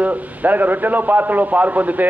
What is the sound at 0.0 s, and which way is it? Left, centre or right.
A man's voice, right.